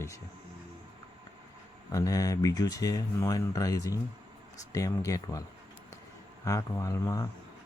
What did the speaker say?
છે. અને બીજું છે non rising stem gate valve. આ વાલ્વમાં.